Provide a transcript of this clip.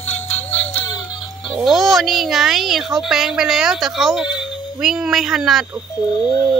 โอ้ นี่ไง เขาแปลงไปแล้ว แต่เขา วิ่งไม่ถนัด โอ้โห